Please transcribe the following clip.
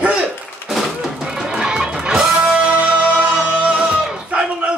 再蒙人。